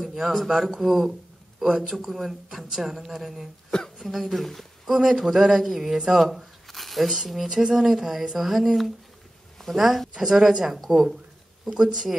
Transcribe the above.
그래서 마르코와 조금은 닮지 않았나라는 생각이 들고 꿈에 도달하기 위해서 열심히 최선을 다해서 하는 거나 좌절하지 않고 꿋꿋이.